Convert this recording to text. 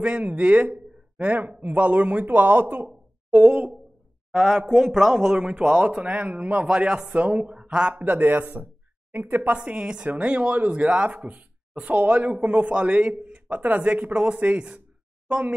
Vender, né, um valor muito alto ou comprar um valor muito alto, né, numa variação rápida dessa. Tem que ter paciência. Eu nem olho os gráficos, eu só olho, como eu falei, para trazer aqui para vocês. Somente.